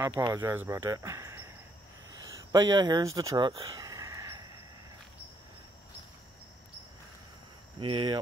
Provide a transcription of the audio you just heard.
I apologize about that. But yeah, here's the truck. Yeah.